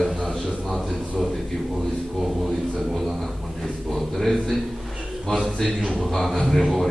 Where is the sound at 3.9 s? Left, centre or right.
Centre.